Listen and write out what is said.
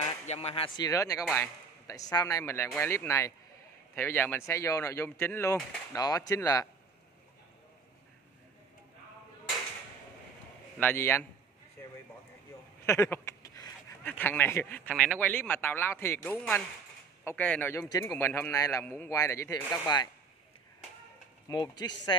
Yamaha Sirius nha các bạn. Tại sao nay mình lại quay clip này? Thì bây giờ mình sẽ vô nội dung chính luôn. Đó chính là gì anh? Xe bị bỏ cát vô. Thằng này nó quay clip mà tào lao thiệt đúng không anh? Ok, nội dung chính của mình hôm nay là muốn quay để giới thiệu với các bạn một chiếc xe.